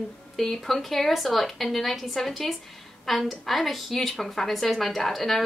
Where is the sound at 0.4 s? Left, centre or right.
Centre.